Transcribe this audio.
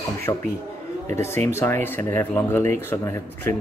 From Shopee. They're the same size and they have longer legs, so I'm gonna have to trim